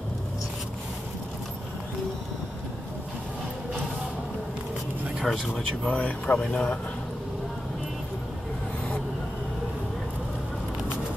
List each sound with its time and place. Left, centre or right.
5.2 s speech: centre
5.9 s speech: centre